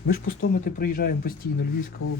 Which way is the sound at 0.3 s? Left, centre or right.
Left.